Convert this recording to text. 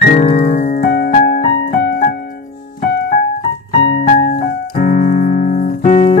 (no speech)